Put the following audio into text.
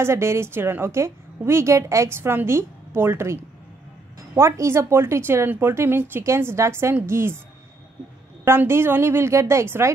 As a dairy children, okay, we get eggs from the poultry. What is a poultry, children? Poultry means chickens, ducks and geese. From these only we'll get the eggs, right?